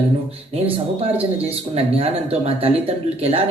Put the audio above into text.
నేను సముపార్జన చేసుకున్న జ్ఞానంతో మా తల్లిదండ్రులకి ఎలా